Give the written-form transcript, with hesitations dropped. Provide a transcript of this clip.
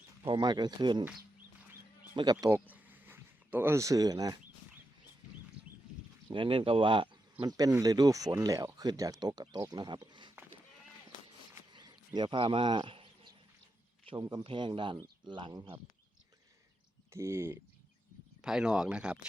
พอมากลางคืน มันก็ตก ตกเอาซื่อๆนะ เหมือนกันกับว่ามันเป็นฤดูฝนแล้ว คิดอยากตกก็ตกนะครับ เดี๋ยวพามาชมกำแพงด้านหลังครับ ที่ภายนอกนะครับ